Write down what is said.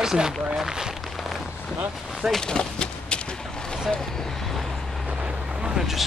Say something, Brad. Huh? Say something. I'm gonna just.